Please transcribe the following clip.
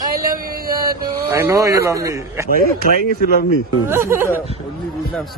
I love you, Janu. I know you love me. Why are you crying if you love me? This is the only reason I'm